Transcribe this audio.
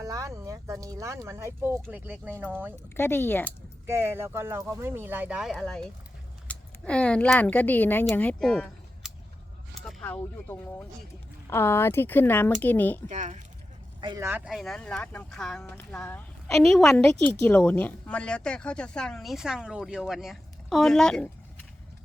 ร้านเนี้ยตอนนี้ร้านมันให้ปลูกเล็กๆน้อย ก็ดีอ่ะ ๆแก่แล้วก็เราก็ไม่มีรายได้อะไร เออร้านก็ดีนะ ยังให้ปลูก จ้ะกะเพราอยู่ตรงโน้นอีก อ๋อ ที่ขึ้นน้ำเมื่อกี้นี้ จ้ะไอ้รัดไอ้นั้นรัดน้ำค้างมันล้าง อันนี้วันได้กี่กิโลเนี่ย มันแล้วแต่เขาจะสั่งนี้สั่งโลเดียววันเนี้ย อ๋อแล้ว